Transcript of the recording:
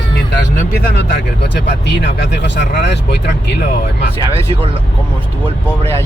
Mientras no empiezo a notar que el coche patina o que hace cosas raras, voy tranquilo, Emma. Sí, a ver si como estuvo el pobre.